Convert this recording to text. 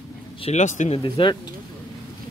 She lost in the desert.